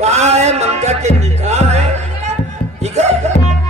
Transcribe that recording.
कहा है ममता के निकाह है, ठीक है।